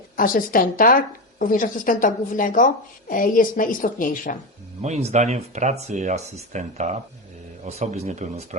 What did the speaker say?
Asystenta, również asystenta głównego, jest najistotniejsze? Moim zdaniem w pracy asystenta osoby z niepełnosprawnością